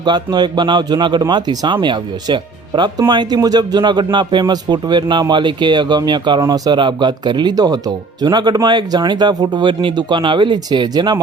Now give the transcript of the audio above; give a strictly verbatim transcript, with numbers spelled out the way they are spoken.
આપઘાતનો એક બનાવ જૂનાગઢમાંથી સામે આવ્યો છે. પ્રાપ્ત માહિતી મુજબ, જૂનાગઢના ફેમસ ફૂટવેરના માલિકે અગમ્ય કારણોસર આપઘાત કરી લીધો હતો. જૂનાગઢમાં એક જાણીતા ફૂટવેરની દુકાન આવેલી છે, જેના